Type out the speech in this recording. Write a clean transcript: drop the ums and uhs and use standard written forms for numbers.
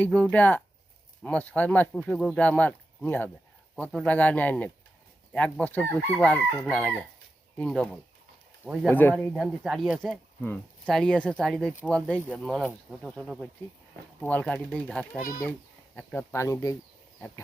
এই গরুটা আমার 6 মাস পুষে গরুটা আমার নিয়ে হবে, কত টাকা নেয় নেব, এক বছর পুষিব আর তোর না লাগে 3 ডবল। ওই যে আমার এই ধান দিয়ে চাড়ি আছে, চাড়ি আছে, চাড়ি দেই, পোয়াল দেই, মানে ছোটো ছোটো করছি, পোয়াল কাটি দেই, ঘাস কাটি দেই, একটা পানি দেই, একটা।